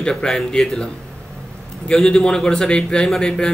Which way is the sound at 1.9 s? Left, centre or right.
Centre.